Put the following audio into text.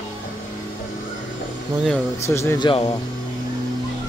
No nie wiem, coś nie działa.